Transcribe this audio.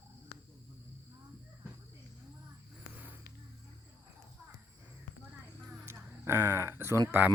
สวนปาล์ม